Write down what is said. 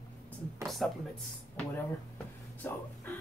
Some supplements or whatever. So.